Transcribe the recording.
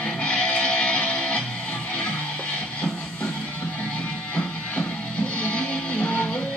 (no speech)